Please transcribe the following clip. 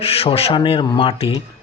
শ্মশানের মাটি।